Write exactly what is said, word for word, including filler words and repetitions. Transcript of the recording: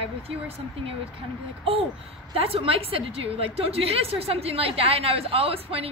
With you or something, I would kind of be like, oh, that's what Mike said to do, like, don't do this or something like that. And I was always pointing.